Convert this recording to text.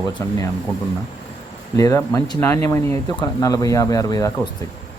అని నేను అనుకుంటున్నా. లేదా మంచి నాణ్యమైనవి అయితే ఒక 40, 50, 60 దాకా వస్తాయి.